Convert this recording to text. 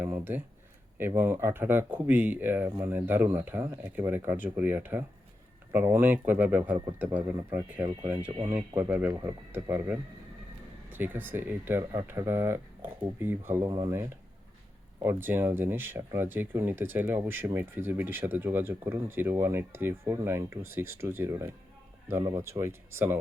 মধ্যে। এবং আঠাটা খুবই মানে দারুণ আঠা, একেবারে কার্যকরী আঠা। আপনারা অনেক কয়বার ব্যবহার করতে পারবেন। আপনারা খেয়াল করেন যে অনেক কয়বার ব্যবহার করতে পারবেন, ঠিক আছে। এইটার আঠাটা খুবই ভালো মানের, অরিজিনাল জিনিস। আপনারা যে কেউ নিতে চাইলে অবশ্যই মেডফিজিও বিডির সাথে যোগাযোগ করুন 01834926209। ধন্যবাদ সবাইকে। সালাম।